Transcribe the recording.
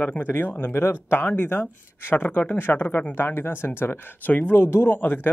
எல்லாருக்குமே தெரியும். அந்த மிரர் தாண்டி தான் shutter curtain, shutter curtain தாண்டி தான் சென்சர். ஸோ இவ்வளோ தூரம் அதுக்கு.